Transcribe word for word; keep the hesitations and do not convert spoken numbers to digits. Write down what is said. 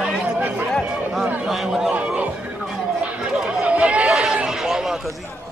I ain't with no bro. Voila, cause he.